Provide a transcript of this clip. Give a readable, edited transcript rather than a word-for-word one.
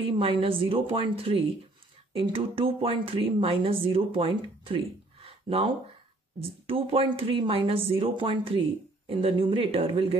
Minus 0.3 into 2.3 minus 0.3. Now 2.3 minus 0.3 in the numerator will get